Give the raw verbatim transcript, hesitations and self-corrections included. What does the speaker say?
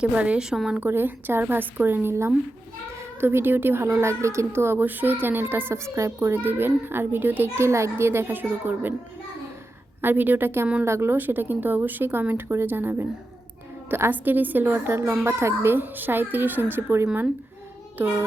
একেবারে সমান করে চার ভাঁজ করে নিলাম। তো ভিডিওটি ভালো লাগলে কিন্তু অবশ্যই চ্যানেলটা সাবস্ক্রাইব করে দিবেন আর ভিডিওতে একটি লাইক দিয়ে দেখা শুরু করবেন। আর ভিডিওটা কেমন লাগলো সেটা কিন্তু অবশ্যই কমেন্ট করে জানাবেন। তো আজকের এই সেলোয়ারটার লম্বা থাকবে সাঁইত্রিশ ইঞ্চি পরিমাণ। তো।